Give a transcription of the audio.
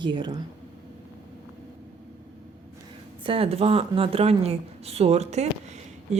Це два надранні сорти.